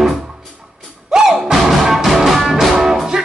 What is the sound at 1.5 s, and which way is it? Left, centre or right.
Music, centre.